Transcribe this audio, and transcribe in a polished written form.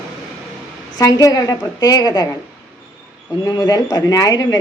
സംഖ്യകളുടെ പ്രത്യേകതകൾ 1 മുതൽ 10,000 വരെ.